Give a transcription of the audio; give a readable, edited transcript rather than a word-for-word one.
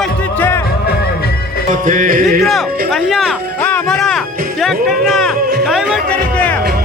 ઉપસ્થિત છે. મિત્રો, અહીંયા આ અમારા ટ્રેક્ટરના ડ્રાઈવર તરીકે.